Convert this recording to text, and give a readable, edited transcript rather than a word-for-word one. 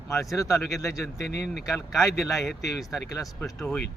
माळशिरस तालुक्यातल्या जनतेने निकाल काय दिला हे 23 तारखेला स्पष्ट होईल.